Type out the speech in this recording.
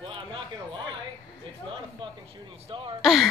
Well, I'm not gonna lie, it's not a fucking shooting star.